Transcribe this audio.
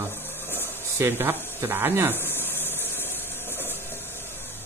Xem cho hấp cho đã nha.